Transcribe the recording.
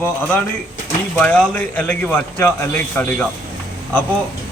അപ്പോൾ അതാണ് ഈ ബയാല് അല്ലെങ്കിൽ വറ്റ അല്ലെങ്കിൽ കടുക. അപ്പോൾ